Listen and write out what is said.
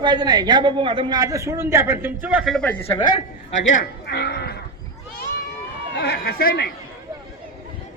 पाहिजे नाही. घ्या बघू आता, माझं सोडून द्या, पण तुमचं वाकलं पाहिजे सगळं. हा, घ्या. हसाय नाही.